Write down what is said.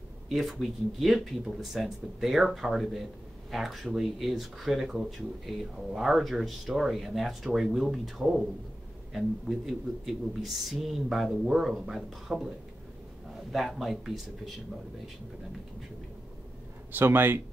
If we can give people the sense that their part of it actually is critical to a larger story, and that story will be told, and it will be seen by the world, by the public, that might be sufficient motivation for them to contribute. So my